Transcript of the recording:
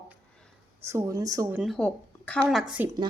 006 เข้าหลัก10นะ